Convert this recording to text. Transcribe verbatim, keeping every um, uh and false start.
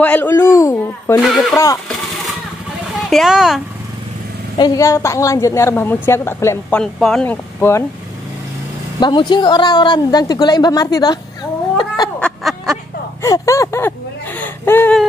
El ulu, bolu keprok. Ya. Eh, iki aku tak nglanjutne karo Mbah Muji, aku tak golek empon-empon ning kebon. Mbah Muji kok ora ora ndang digoleki Mbah Mardi to? Ora. Enek to.